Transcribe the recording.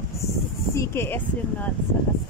CKS yung nasa.